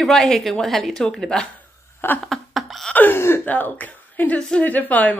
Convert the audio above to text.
Right here going, what the hell are you talking about? That'll kind of solidify